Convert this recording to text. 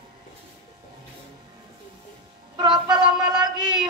Berapa lama lagi